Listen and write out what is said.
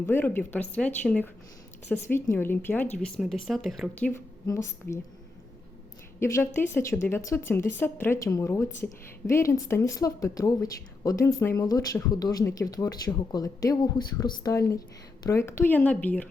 Виробів, присвячених Всесвітній олімпіаді 80-х років в Москві. І вже в 1973 році Вєрін Станіслав Петрович, один з наймолодших художників творчого колективу «Гусь Хрустальний», проєктує набір.